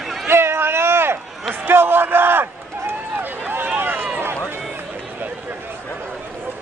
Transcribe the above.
Yeah, Hunter! Let's go, Hunter!